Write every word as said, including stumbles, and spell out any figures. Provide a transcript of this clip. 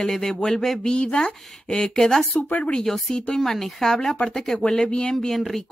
Le devuelve vida, eh, queda súper brillosito y manejable, aparte que huele bien, bien rico.